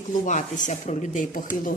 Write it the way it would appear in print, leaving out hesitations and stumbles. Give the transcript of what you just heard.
Піклуватися про людей похилого.